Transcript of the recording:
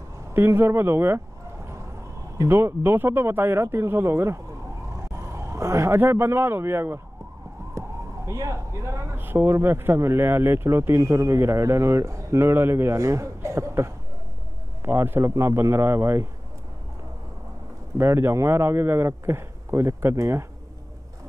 300 रुपये दोगे? 200 तो बता ही रहा, 300 दोगे ना? अच्छा बनवा दो भैया एक बार। भैया इधर आना। 100 रुपये एक्स्ट्रा मिल रहे हैं, ले चलो। 300 रुपये की राइड है, नोएडा लेके जानी है सेक्टर। पार्सल अपना बन रहा है भाई, बैठ जाऊंगा यार आगे बैग रख के, कोई दिक्कत नहीं है।